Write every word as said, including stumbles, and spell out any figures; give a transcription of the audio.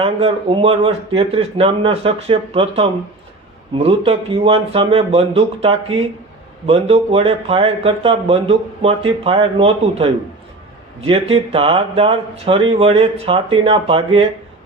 ડાંગર, ઉંમર વર્ષ તેત્રીસ નામના શખ્સે પ્રથમ મૃતક યુવાન સામે બંદૂક તાકી બંદૂક વડે ફાયર કરતા બંદૂકમાંથી ફાયર નહોતું થયું, જેથી ધારદાર છરી વડે છાતીના ભાગે.